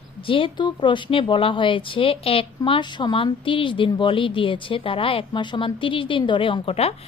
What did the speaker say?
যেহেতু প্রশ্নে বলা হয়েছে এক মাস সমান 30 দিন বলেই দিয়েছে তারা, এক মাস সমান 30 দিন ধরে অঙ্কটা।